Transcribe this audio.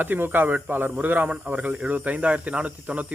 அதிமுக வேட்பாளர் முருகராமன் அவர்கள் 75,490.